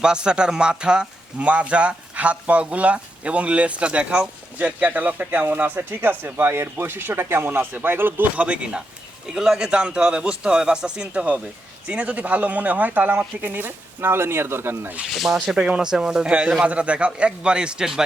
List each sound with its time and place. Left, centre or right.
0.0 s a man's voice: centre; by 6.5 s right
6.5 s speech: right
8.4 s a man's voice: right
9.2 s speech: centre; by 14.9 s right
15.1 s speech: centre
15.5 s speech: centre
16.6 s a man's voice: right